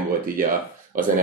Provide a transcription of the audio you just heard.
Volt így az.